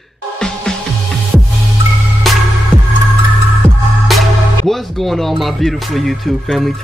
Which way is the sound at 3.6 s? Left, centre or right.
Right.